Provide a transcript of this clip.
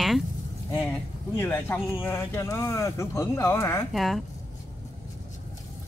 Cũng như là xong cho nó khử khuẩn đồ hả? Dạ.